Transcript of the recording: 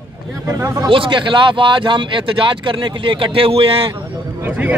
उसके ख़िलाफ़ आज हम एहतजाज करने के लिए इकट्ठे हुए हैं।